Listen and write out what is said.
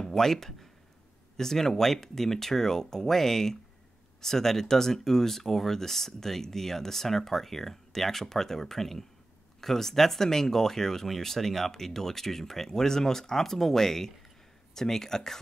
Wipe. This is going to wipe the material away so that it doesn't ooze over the center part here, the actual part that we're printing. Because that's the main goal here, was when you're setting up a dual extrusion print. What is the most optimal way to make a